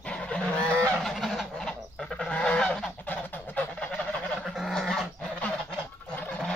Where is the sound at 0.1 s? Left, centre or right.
Centre.